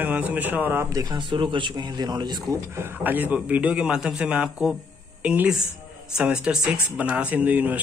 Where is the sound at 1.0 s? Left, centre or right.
Right.